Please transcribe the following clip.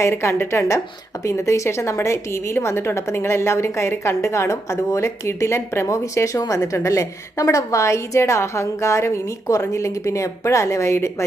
കയറി കണ്ടിട്ടുണ്ട്. അപ്പോൾ ഇന്നത്തെ വിശേഷം നമ്മുടെ TV-യിലും വന്നിട്ടുണ്ട്. അപ്പോൾ നിങ്ങളെല്ലാവരും കയറി കണ്ടു കാണും. അതുപോലെ കിടിലൻ പ്രമോ വിശേഷവും വന്നിട്ടുണ്ടല്ലേ. നമ്മുടെ വൈജയുടെ അഹങ്കാരം ഇനി കുറഞ്ഞില്ലെങ്കിൽ പിന്നെ എപ്പോഴല്ലേ?